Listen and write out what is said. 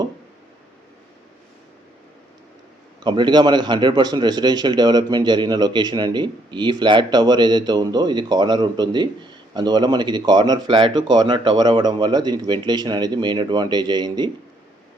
కంప్లీట్గా మనకి 100% residential development జరిగిన లొకేషన్ అండి. ఈ ఫ్లాట్ టవర్ ఏదైతే ఉందో ఇది కార్నర్ ఉంటుంది. అందువల్ల మనకి ఇది corner flat, corner tower అవ్వడం వల్ల దీనికి వెంటిలేషన్ అనేది మెయిన్ అడ్వాంటేజ్ అయింది.